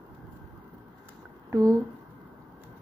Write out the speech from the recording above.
2.